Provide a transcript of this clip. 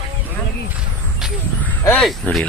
Hei.